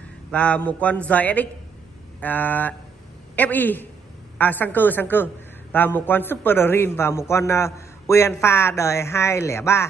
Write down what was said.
Và một con RSX FI, xăng cơ, và một con Super Dream và một con Alpha đời 203.